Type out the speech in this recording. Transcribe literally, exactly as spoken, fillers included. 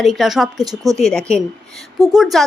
আধিকারিকরা সবকিছু খতিয়ে দেখেন। পুকুর।